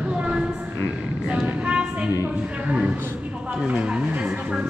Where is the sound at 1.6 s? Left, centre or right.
Right.